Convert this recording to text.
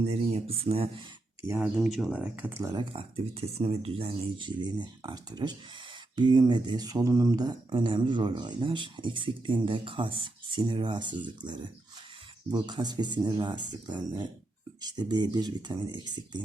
Yapısına yardımcı olarak katılarak aktivitesini ve düzenleyiciliğini artırır. Büyümede, solunumda önemli rol oynar. Eksikliğinde kas, sinir rahatsızlıkları, bu kas ve sinir rahatsızlıklarını işte B1 vitamini eksikliği.